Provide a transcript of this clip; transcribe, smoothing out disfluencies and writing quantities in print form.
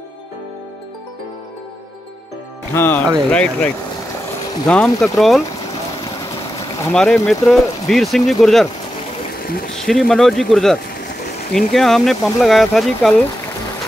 हाँ, right right. गांव कतरौल, हमारे मित्र वीर सिंह जी गुर्जर, श्री मनोज जी गुर्जर, इनके यहाँ हमने पंप लगाया था जी कल।